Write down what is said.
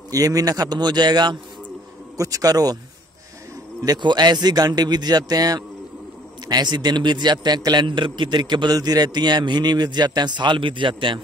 ये महीना ख़त्म हो जाएगा, कुछ करो। देखो ऐसे घंटे बीत जाते हैं, ऐसे दिन बीत जाते हैं, कैलेंडर की तरीके बदलती रहती हैं, महीने बीत जाते हैं, साल बीत जाते हैं।